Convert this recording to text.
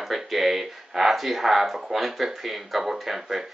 Day. I actually have a 2015 Double Tempest.